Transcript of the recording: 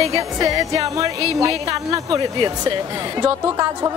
লেগেছে যে আমার এই মেয়ে কান্না করে দিয়েছে। যত কাজ হবে।